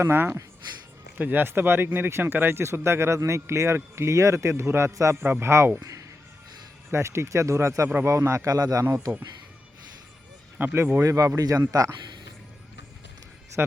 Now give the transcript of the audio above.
ना, तर जास्त बारीक निरीक्षण करायची सुद्धा गरज नाही. क्लिअर क्लिअर ते धुराचा प्रभाव, प्लॅस्टिकच्या धुराचा प्रभाव नाकाला जाणवतो. आपले भोळी बाबडी जनता.